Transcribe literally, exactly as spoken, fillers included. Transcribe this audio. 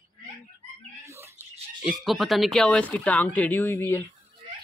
इसको पता नहीं क्या हुआ, इसकी टांग टेढ़ी हुई हुई है।